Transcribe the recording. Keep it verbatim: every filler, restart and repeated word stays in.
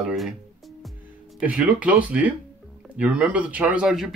Gallery. If you look closely, you remember the Charizard U P.